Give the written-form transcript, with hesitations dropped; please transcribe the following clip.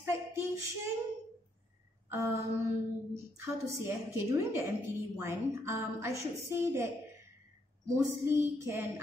Expectation, how to say, okay, during the MTD1, I should say that mostly can